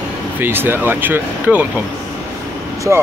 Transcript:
Feeds the electric coolant pump. So